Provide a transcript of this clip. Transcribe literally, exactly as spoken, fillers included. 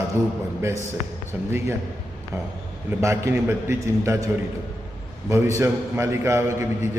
સાધુ પણ બેસશે, સમજી ગયા? હા, એટલે બાકીની બધી ચિંતા છોડી દો. ભવિષ્ય માલિકા આવે કે બીજી.